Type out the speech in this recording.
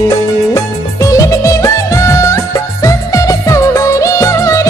सिलिम दीवाना सुंदर सांवरिया।